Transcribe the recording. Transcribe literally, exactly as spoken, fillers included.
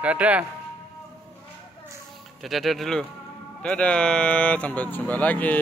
Dadah. Dadah, dadah dulu. Dadah, sampai jumpa lagi.